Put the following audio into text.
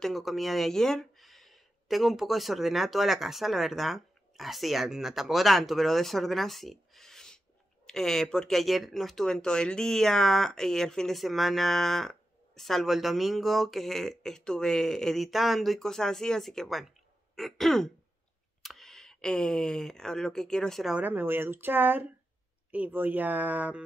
Tengo comida de ayer. Tengo un poco desordenada toda la casa, la verdad. Así, no, tampoco tanto, pero desordenada sí. Porque ayer no estuve en todo el día y el fin de semana, salvo el domingo, que estuve editando y cosas así, así que bueno. Lo que quiero hacer ahora, me voy a duchar y voy a